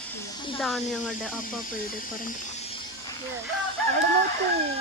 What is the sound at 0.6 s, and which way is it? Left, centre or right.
Speech, centre.